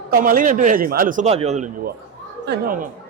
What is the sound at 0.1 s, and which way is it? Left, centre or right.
A man's voice, right.